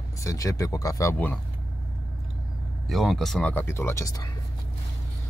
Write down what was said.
Se începe cu o cafea bună. Eu încă sunt la capitolul acesta.